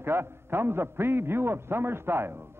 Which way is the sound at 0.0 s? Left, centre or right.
Right.